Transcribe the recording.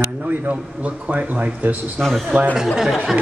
I know you don't look quite like this. It's not a flattering picture.